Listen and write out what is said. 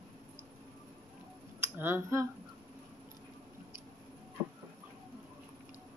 Uh-huh.